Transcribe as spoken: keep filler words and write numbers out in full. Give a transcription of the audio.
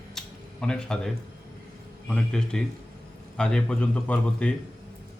অনেক স্বাদের, অনেক টেস্টি। আজ এ পর্যন্ত, পরবর্তী।